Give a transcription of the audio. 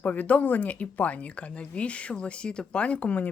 Повідомлення і паніка. Навіщо ви сієте паніку? Мені?